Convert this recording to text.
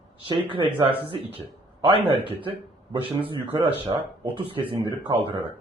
Shaker egzersizi 2. Aynı hareketi başınızı yukarı aşağı 30 kez indirip kaldırarak.